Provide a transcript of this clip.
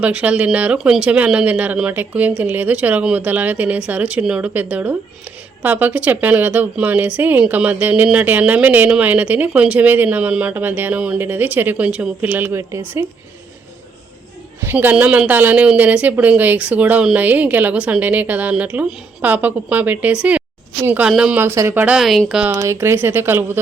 భక్షాలు తిన్నారు. కొంచెమే అన్నం తిన్నారనమాట, ఎక్కువ ఏం తినలేదు. చెరొక ముద్దలాగా తినేసారు చిన్నోడు పెద్దోడు. పాపకి చెప్పాను కదా ఉప్మా అనేసి. ఇంకా మధ్యాహ్నం నిన్నటి అన్నమే నేను మా ఆయన తిని కొంచెమే తిన్నామన్నమాట. మధ్యాహ్నం వండినది చెరి కొంచెం పిల్లలకి పెట్టేసి ఇంకా అన్నం అంతా అలానే ఉంది అనేసి ఇప్పుడు ఇంకా ఎగ్స్ కూడా ఉన్నాయి. ఇంకెలాగో సండేనే కదా అన్నట్లు పాపకు ఉప్మా పెట్టేసి ఇంకా అన్నం మాకు సరిపడా ఇంకా ఎగ్ రైస్ అయితే కలుపుతూ.